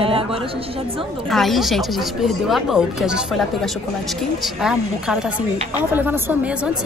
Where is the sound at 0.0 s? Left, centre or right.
Centre.